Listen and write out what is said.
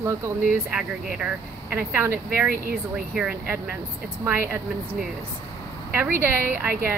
Local news aggregator, and I found it very easily here in Edmonds. It's MyEdmonds News. Every day I get